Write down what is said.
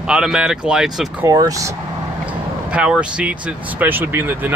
Automatic lights, of course. Power seats, especially being the